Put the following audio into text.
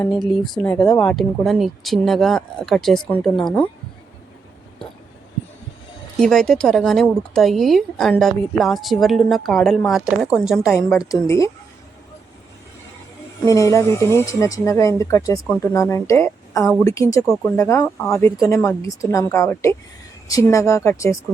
అన్ని లీవ్స్ ఉన్నాయి కదా, వాటిని కూడా చిన్నగా కట్ చేసుకుంటున్నాను. ఇవైతే త్వరగానే ఉడుకుతాయి. అండ్ అవి లాస్ట్ చివర్లు ఉన్న కాడలు మాత్రమే కొంచెం టైం పడుతుంది. నేను ఇలా వీటిని చిన్న చిన్నగా ఎందుకు కట్ చేసుకుంటున్నానంటే, ఉడికించుకోకుండా ఆవిరితోనే మగ్గిస్తున్నాం కాబట్టి చిన్నగా కట్.